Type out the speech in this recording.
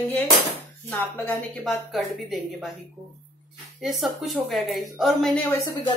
नाप लगाने के बाद कट भी देंगे बाही को। ये सब कुछ हो गया गाइस। और मैंने वैसे भी।